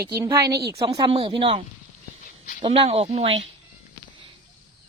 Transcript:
กินภายในอีก2-3 มื้อพี่น้อง กำลังออกหน่วย